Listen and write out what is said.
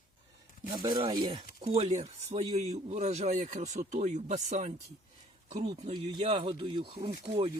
Набирає колір своєю, вражає красотою басанті, крупною ягодою, хрумкою.